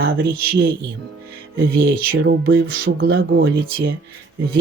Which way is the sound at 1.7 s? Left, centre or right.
Right.